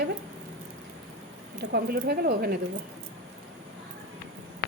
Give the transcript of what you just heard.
যাবে। এটা কমপ্লিট হয়ে গেলে ওভেনে দেবো।